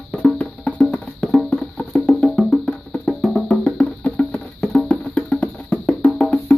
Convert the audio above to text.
(no speech)